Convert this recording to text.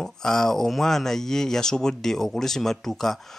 Omwana ye yasobodde okulusimattuka.